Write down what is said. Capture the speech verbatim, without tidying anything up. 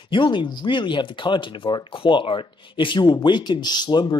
You only really have the content of art qua art if you awaken slumber.